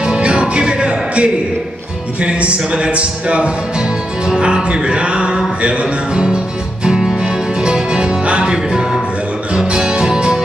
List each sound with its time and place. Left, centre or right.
0.0 s music: right
7.0 s music: centre